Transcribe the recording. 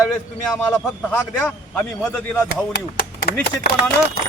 त्यावेळेस तुम्ही आम्हाला फक्त हाक द्या, आम्ही मदतीला धावून येऊ निश्चितपणानं.